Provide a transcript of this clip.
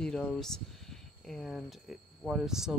Mosquitoes, and water's so